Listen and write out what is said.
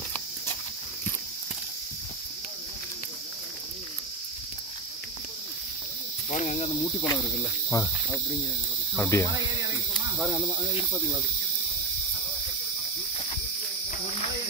பாருங்க, அங்கே அந்த மூட்டி பழம் இருக்குல்ல, அப்படிங்க. அப்படியா? பாருங்க, அந்த அங்கே இருக்கு பார்த்தீங்களா? அது.